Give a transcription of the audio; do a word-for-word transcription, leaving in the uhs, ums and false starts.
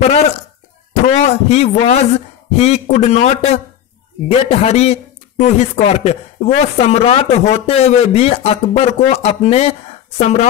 Though he was, he could not get Hari to his court. वो सम्राट होते हुए भी अकबर को अपने सम्राट।